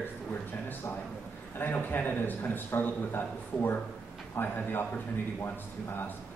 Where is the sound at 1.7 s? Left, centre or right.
Left.